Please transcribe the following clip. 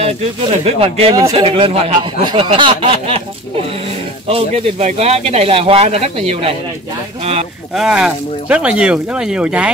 Cứ thưởng thức hoàng kim mình sẽ được lên hoàng hậu. Ok, tuyệt vời quá. Cái này là hoa nó rất là nhiều này. Rất là nhiều trái.